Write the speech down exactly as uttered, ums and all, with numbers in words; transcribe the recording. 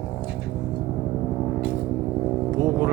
보고를.